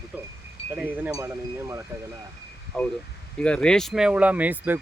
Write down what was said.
ಬಿಟ್ಟು ಕಡೆ ಇದನ್ನೇ ಮಾಡೋಣ, ಇನ್ನೇನು ಮಾಡೋಕ್ಕಾಗಲ್ಲ. ಹೌದು, ಈಗ ರೇಷ್ಮೆ ಹುಳ ಮೇಯಿಸ್ಬೇಕು.